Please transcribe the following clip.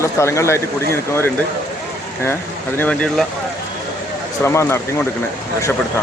സ്ഥലങ്ങളിലായിട്ട് കുടുങ്ങി നിൽക്കുന്നവരുണ്ട്. അതിനു വേണ്ടിയുള്ള ശ്രമം നടത്തിക്കൊണ്ടിരിക്കുന്നത് രക്ഷപ്പെടുത്താൻ.